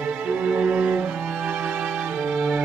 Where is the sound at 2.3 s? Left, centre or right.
Centre.